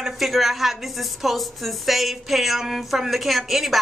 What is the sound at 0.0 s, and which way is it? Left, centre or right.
A woman's voice, centre.